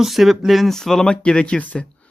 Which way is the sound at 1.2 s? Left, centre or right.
Left.